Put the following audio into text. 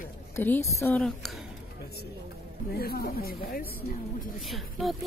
3,40. Ну вот.